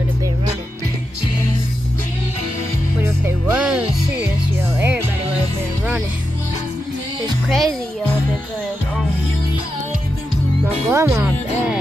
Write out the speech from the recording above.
Would have been running. But if they was serious, yo, everybody would have been running. It's crazy, yo, because my grandma bad.